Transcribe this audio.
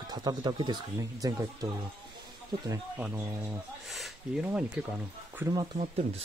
叩くだけですけどね、前回と同様。ちょっとね、家の前に結構車止まってるんです。